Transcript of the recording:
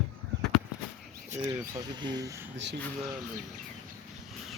প্রাকৃতিক দৃশ্যগুলো দেখেন।